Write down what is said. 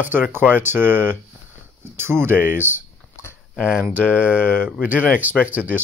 After quite 2 days, and we didn't expect this.